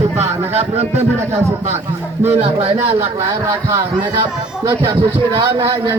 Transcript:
10 บาทนะครับ เริ่มต้นที่ราคา 10 บาท มีหลากหลายหน้าหลากหลายราคานะครับ นอกจากซูชิแล้วนะฮะยัง